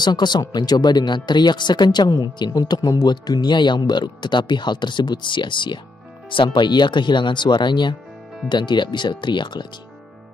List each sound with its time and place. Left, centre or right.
0.0 s speech: left
6.3 s speech: left